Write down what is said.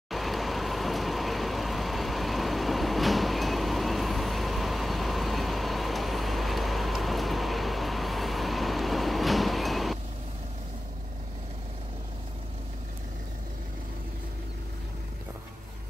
(no speech)